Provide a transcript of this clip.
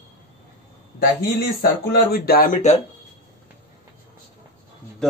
The hill is circular with diameter. The